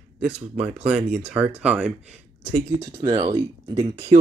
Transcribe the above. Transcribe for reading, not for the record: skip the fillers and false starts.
This was my plan the entire time. Take you to Tonale, and then kill